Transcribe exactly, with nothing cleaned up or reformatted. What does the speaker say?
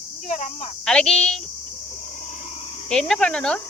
இங்க வர அம்மா. அழகி, என்ன பண்ணணும்?